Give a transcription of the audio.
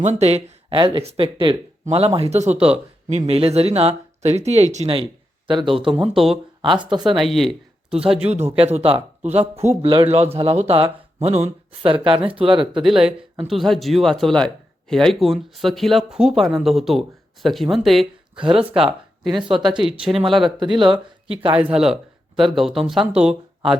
म्हणते, as expected, मला माहीतच होतं, मी मेले जरी ना तरी ती यायची नाही. तर गौतम म्हणतो, आज तसं नाहीये, तुझा जीव धोक्यात होता, तुझा खूप ब्लड लॉस झाला होता, म्हणून सरकारनेच तुला रक्त दिलंय आणि तुझा जीव वाचवलाय. हे ऐकून सखीला खूप आनंद होतो. सखी म्हणते, खरंच का? तिने स्वतःच्या इच्छेने मला रक्त दिलं की काय झालं? तर गौतम सांगतो,